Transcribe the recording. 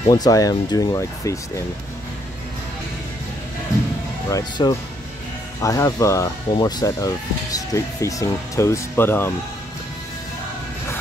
Once I am doing like faced in. Right, so I have one more set of straight facing toes, but.